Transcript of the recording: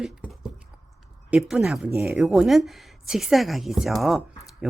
예쁜 화분이에요. 요거는 직사각이죠.